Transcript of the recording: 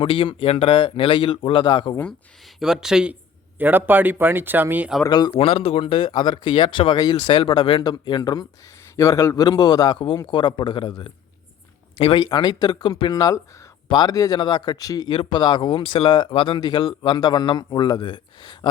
முடியும் என்ற நிலையில் உள்ளதாகவும், இவற்றை எடப்பாடி பழனிசாமி அவர்கள் உணர்ந்து கொண்டு அதற்கு ஏற்ற வகையில் செயல்பட வேண்டும் என்றும் இவர்கள் விரும்புவதாகவும் கூறப்படுகிறது. இவை அனைத்திற்கும் பின்னால் பாரதிய ஜனதா கட்சி இருப்பதாகவும் சில வதந்திகள் வந்த வண்ணம் உள்ளது.